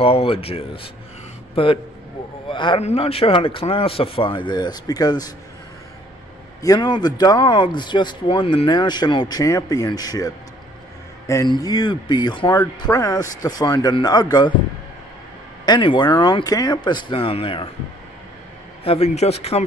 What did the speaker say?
Colleges. But I'm not sure how to classify this because, you know, the Dogs just won the national championship, and you'd be hard-pressed to find an UGA anywhere on campus down there, having just come